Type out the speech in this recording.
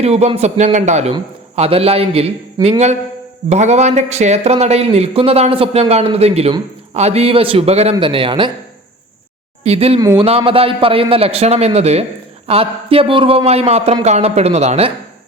രൂപം സ്വപ്നം കണ്ടാലും, അതല്ല എങ്കിൽ നിങ്ങൾ ഭഗവാന്റെ ക്ഷേത്രനടയിൽ നിൽക്കുന്നതാണ് സ്വപ്നം കാണുന്നതെങ്കിലും അതീവ ശുഭകരം തന്നെയാണ്. ഇതിൽ മൂന്നാമതായി പറയുന്ന ലക്ഷണം എന്നത് അത്യപൂർവമായി മാത്രം കാണപ്പെടുന്നതാണ്.